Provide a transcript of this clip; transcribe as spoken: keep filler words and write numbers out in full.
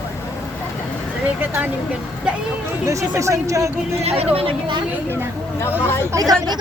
Sabi ka tanim ka. Dahil sa may Santiago. Ay, oo. Ikaw,